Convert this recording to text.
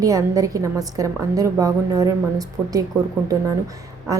అందరికీ నమస్కారం. అందరూ బాగున్నారు మనస్ఫూర్తిగా కోరుకుంటున్నాను.